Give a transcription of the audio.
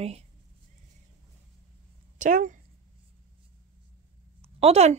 2, all done.